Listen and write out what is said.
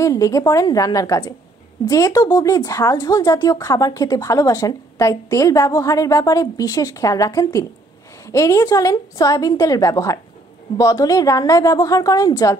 লেগে পড়েন রান্নার কাজে। যেহেতু বুবলি ঝালঝোল জাতীয় খাবার খেতে ভালোবাসেন, তাই তেল ব্যবহারের ব্যাপারে বিশেষ খেয়াল রাখেন তিনি। এড়িয়ে চলেন সয়াবিন তেলের ব্যবহার, বদলে রান্নায় ব্যবহার করেন জল।